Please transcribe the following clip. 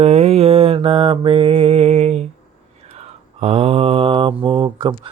ആ മുഖം.